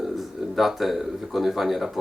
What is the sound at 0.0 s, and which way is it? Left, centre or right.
A man's voice, centre.